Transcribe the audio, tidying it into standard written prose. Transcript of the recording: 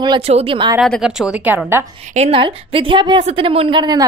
ചോദ്യം ആരാധകർ ചോദിക്കാറുണ്ട്. എന്നാൽ വിദ്യാഭ്യാസത്തിന് മുൻഗണന.